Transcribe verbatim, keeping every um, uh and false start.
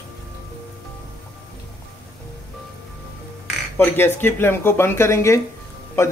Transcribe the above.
और गैस की फ्लेम को बंद करेंगे। और